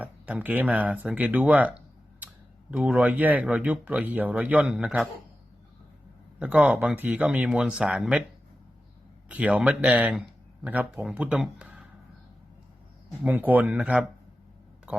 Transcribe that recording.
ทำเก๊มาสังเกตดูว่า ดูรอยแยกรอยยุบรอยเหี่ยวรอยย่นนะครับ แล้วก็บางทีก็มีมวลสารเม็ด เขียวเม็ดแดงนะครับผงพุทธ มงคลนะครับ